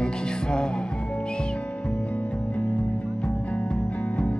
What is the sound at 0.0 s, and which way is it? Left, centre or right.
Music, left.